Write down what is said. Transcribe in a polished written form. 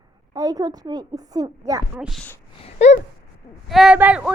Kötü bir isim yapmış. Ben o